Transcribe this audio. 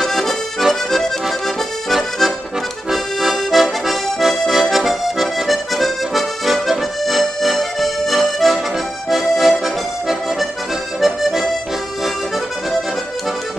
(no speech)